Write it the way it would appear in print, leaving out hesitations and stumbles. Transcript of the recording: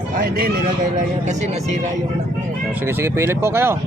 Ay, hindi. Nilagay lang yan kasi nasira yung lock niya eh. Oh, sige, sige, pili po kayo.